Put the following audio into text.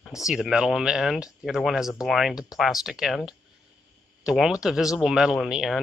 You can see the metal on the end. The other one has a blind plastic end. The one with the visible metal in the end